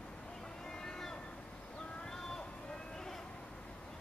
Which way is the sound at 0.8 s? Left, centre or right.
Centre.